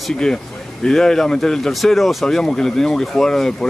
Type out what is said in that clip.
Así que la idea era meter el tercero, sabíamos que le teníamos que jugar por